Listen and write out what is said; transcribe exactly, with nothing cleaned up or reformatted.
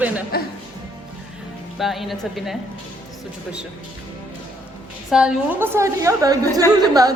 Beni. Ben yine tabii ne? Sucubaşı. Sen yorulmasaydın ya, ben götürürdüm ben.